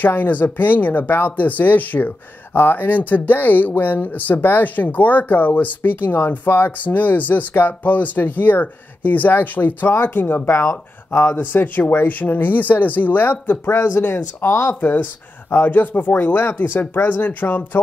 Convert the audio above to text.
China's opinion about this issue. And then today, when Sebastian Gorka was speaking on Fox News, this got posted here. He's actually talking about the situation, and he said as he left the president's office, just before he left, he said President Trump told